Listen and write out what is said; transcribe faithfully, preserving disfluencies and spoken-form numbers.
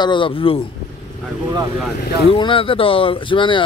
တော့ဘူးလို့ဝေဝန်နဲ့တက်တော်ရှင်မနဲ့။